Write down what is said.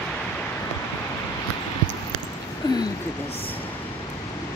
Oh, goodness.